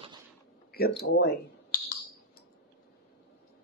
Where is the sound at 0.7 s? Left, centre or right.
Left.